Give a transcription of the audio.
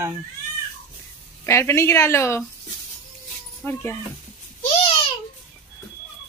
पैर पे नहीं गिरा लो। और क्या है?